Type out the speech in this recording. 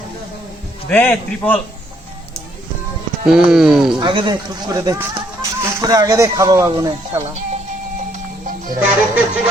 দে ত্রিপল। আগে দে, টুক করে দে, টুক করে আগে দে, খাবো বাবু না শালা।